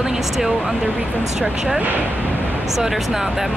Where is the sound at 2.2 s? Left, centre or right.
Left.